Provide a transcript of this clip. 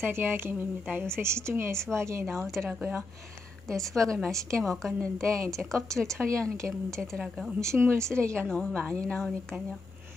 사리아 김입니다. 요새 시중에 수박이 나오더라고요. 네, 수박을 맛있게 먹었는데 이제 껍질 처리하는 게 문제더라고요. 음식물 쓰레기가 너무 많이 나오니까요.